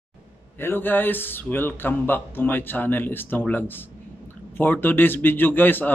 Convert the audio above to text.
Hello guys, welcome back to my channel Estong Vlogs. For today's video guys,